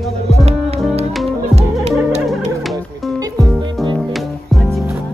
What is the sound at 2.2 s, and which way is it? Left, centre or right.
Music, centre.